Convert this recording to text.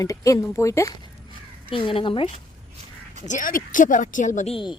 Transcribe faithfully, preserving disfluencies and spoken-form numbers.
എന്നും പോയിട്ട് ഇങ്ങനെ നമ്മൾ ജാതിക്ക പറക്കിയാൽ മതി.